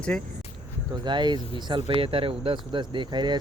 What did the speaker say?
છે. તો ગાઈઝ, વિશાલભાઈ અત્યારે ઉદાસ ઉદાસ દેખાઈ રહ્યા.